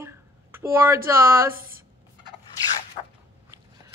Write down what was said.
Towards us.